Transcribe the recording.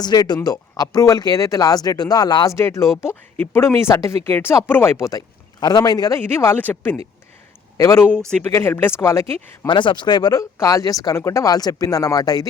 Date ఉందో, అప్రూవల్కి ఏదైతే last date ఉందో ఆ లాస్ట్ డేట్ లోపు ఇప్పుడు మీ సర్టిఫికేట్స్ అప్రూవ్ అయిపోతాయి. అర్థమైంది కదా? ఇది వాళ్ళు చెప్పింది. ఎవరు? సిపిగెట్ హెల్ప్ డెస్క్ వాళ్ళకి మన సబ్స్క్రైబరు కాల్ చేసి కనుక్కుంటే వాళ్ళు చెప్పింది అన్నమాట ఇది.